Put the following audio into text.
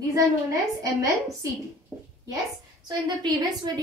These are known as MLCT. Yes. So in the previous video,